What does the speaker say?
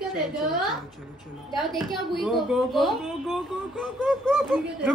दे दो। चलो चलो चलो। जाओ देखे आओ बुई को। Go go go go go go go go.